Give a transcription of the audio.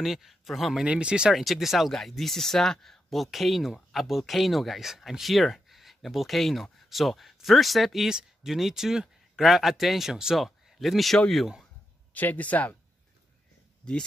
From home. My name is Cesar, and check this out, guys. This is a volcano, guys. I'm here in a volcano. So first step is you need to grab attention. So let me show you. Check this out. This